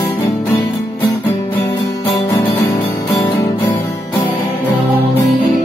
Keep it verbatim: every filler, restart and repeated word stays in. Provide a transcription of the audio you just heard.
(no speech)